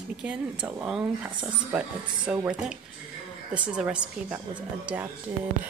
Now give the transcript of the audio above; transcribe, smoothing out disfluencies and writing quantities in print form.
Begin. It's a long process, but it's so worth it. This is a recipe that was adapted.